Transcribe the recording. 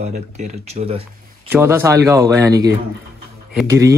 12, 13, 14। 14 साल का होगा यानी कि। ग्रीन।